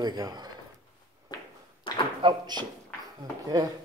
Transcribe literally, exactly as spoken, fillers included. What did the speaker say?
There we go. Oh, shit. Okay.